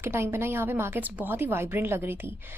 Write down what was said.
के टाइम पे ना यहाँ पे मार्केट्स बहुत ही वाइब्रेंट लग रही थी।